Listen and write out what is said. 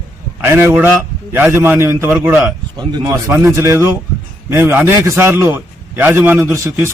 అయినా కూడా యాజమాన్యం ఇంతవరకు కూడా స్పందించలేదు. మేము అనేక సార్లు యాజమాన్యం దృష్టికి.